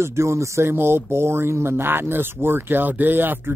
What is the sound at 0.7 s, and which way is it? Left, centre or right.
Speech, right.